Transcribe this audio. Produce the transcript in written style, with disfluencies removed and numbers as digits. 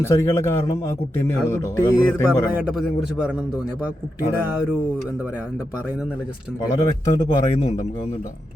സംസാരിക്കാനുള്ള കാരണം ആ കുട്ടി തന്നെയാണ് കേട്ടോ. കുട്ടി ഇത് പറഞ്ഞ കേട്ടപ്പോൾ ഇതിനെ കുറിച്ച് പറയണമെന്ന് തോന്നി. അപ്പോൾ ആ കുട്ടിയുടെ ആ ഒരു എന്താ പറയാ, എന്താ പറയുന്നതെന്നുള്ള ജസ്റ്റ് വളരെ വ്യക്തമായിട്ട് പറയുന്നുണ്ട്, നമുക്ക് ഒന്നുമില്ല.